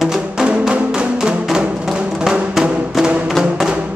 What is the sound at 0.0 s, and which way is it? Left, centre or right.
Music, centre.